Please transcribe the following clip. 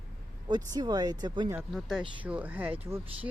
Отсівається, понятно, те, що геть взагалі.